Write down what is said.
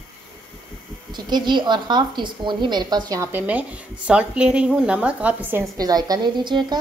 ठीक है जी। और हाफ टी स्पून ही मेरे पास यहाँ पे मैं सॉल्ट ले रही हूँ, नमक। आप इसे हस्बे ज़ायका ले लीजिएगा।